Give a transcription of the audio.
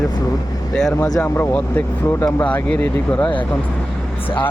Float. তো এর মাঝে আমরা অর্ধেক ফ্লোট আমরা আগে রেডি করা, এখন।